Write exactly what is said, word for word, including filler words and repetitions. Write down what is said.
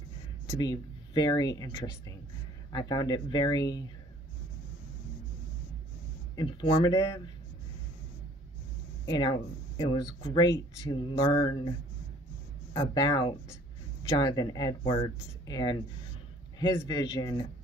To be very interesting. I found it very informative, and I, it was great to learn about Jonathan Edwards and his vision.